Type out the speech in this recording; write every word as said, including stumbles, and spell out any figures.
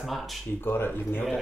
March. You've got it. You've nailed Yeah. it.